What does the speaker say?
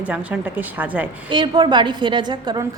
জাংশনটাকে সাজায়। এরপর বাড়ি ফেরা যাক, কারণ।